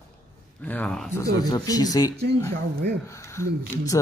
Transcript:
哎呀，这 PC，真假我也弄不清。这。